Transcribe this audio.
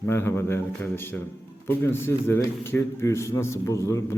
Merhaba değerli kardeşlerim. Bugün sizlere kilit büyüsü nasıl bozulur?